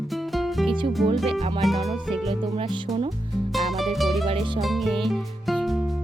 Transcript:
কিছু বলবে আমার ননদ, সেগুলো তোমরা শোনো। আর আমাদের পরিবারের সঙ্গে।